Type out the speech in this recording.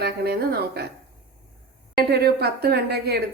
ഉണ്ടാക്കണേന്ന് നോക്കാം. ഒരു 10 വെണ്ടയ്ക്ക എടുത്ത്.